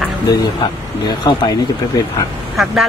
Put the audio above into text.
โดยผักเดี๋ยวเข้าไปนี่จะไปเป็นผัก ผักด้าน